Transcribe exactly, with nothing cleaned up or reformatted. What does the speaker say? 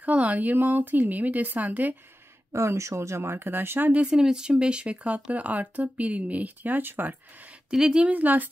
Kalan yirmi altı ilmeğimi desende örmüş olacağım arkadaşlar. Desenimiz için beş ve katları artı bir ilmeğe ihtiyaç var. Dilediğimiz lastik